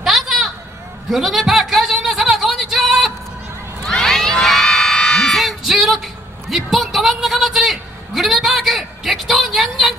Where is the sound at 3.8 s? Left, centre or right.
Centre.